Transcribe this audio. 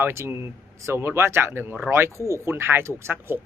เอาจริงๆสมมติว่าจาก 100 คู่คุณทายถูกสัก